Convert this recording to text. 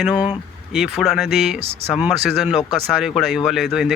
నేను ఈ ఫుడ్ అనేది సమ్మర్ సీజన్లో ఒక్కసారి కూడా ఇవ్వలేదు.